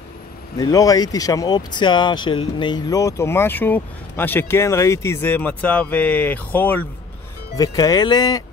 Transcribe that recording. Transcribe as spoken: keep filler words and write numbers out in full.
אני לא ראיתי שם אופציה של נעילות או משהו, מה שכן ראיתי זה מצב חול וכאלה.